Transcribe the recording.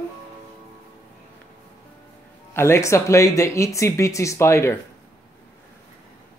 Alexa, play the Itsy Bitsy Spider.